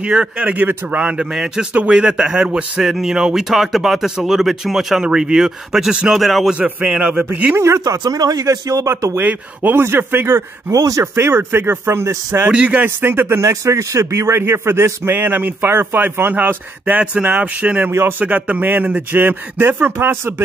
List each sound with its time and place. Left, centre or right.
0.0 s a man's voice: right
1.7 s speech: right
2.0 s a man's voice: centre
6.0 s a man's voice: centre
6.6 s speech: centre
7.5 s speech: right
9.2 s speech: right
10.7 s speech: right
11.3 s speech: right
12.4 s speech: right
12.8 s speech: right
13.4 s speech: right
17.0 s a man's voice: right